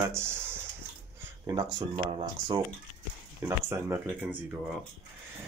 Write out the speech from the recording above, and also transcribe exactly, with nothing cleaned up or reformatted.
اللي ناقصو الماء ناقصو، اللي ناقصه الماكلة كنزيدوها.